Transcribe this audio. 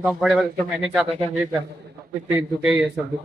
Comfortable तो मैं नहीं चाहता था मेरे पेट दुखे, ये सब।